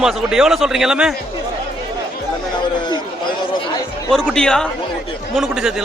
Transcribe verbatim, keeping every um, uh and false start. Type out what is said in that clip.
மாதம் குட்டி. எவ்வளோ சொல்கிறீங்க எல்லாமே? ஒரு குட்டியா? மூணு குட்டி சேர்த்தீங்களா?